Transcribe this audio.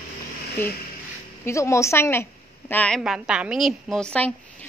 Thì ví dụ màu xanh này là em bán 80.000 màu xanh.